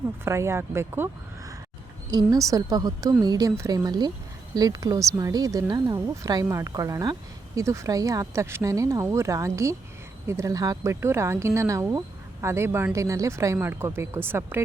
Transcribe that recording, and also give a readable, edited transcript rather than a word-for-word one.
Fry ಆಗಬೇಕು. ಇನ್ನೂ ಸ್ವಲ್ಪ ಹೊತ್ತು ಮೀಡಿಯಮ್ ಫ್ಲೇಮಲ್ಲಿ ಲಿಡ್ ಕ್ಲೋಸ್ ಮಾಡಿ ಇದನ್ನು ನಾವು ಫ್ರೈ ಮಾಡ್ಕೊಳ್ಳೋಣ. ಇದು ಫ್ರೈ ಆದ ತಕ್ಷಣವೇ ನಾವು ರಾಗಿ ಇದರಲ್ಲಿ ಹಾಕಿಬಿಟ್ಟು ರಾಗಿನ ನಾವು ಅದೇ ಬಾಣಲಿನಲ್ಲೇ ಫ್ರೈ ಮಾಡ್ಕೋಬೇಕು. ಸಪ್ರೇಟ್.